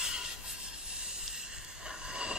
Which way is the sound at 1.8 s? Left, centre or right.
Centre.